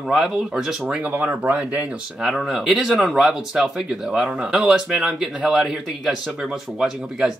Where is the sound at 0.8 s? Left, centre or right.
Centre.